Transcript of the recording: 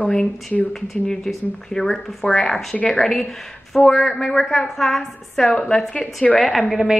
Going to continue to do some computer work before I actually get ready for my workout class. So let's get to it. I'm gonna make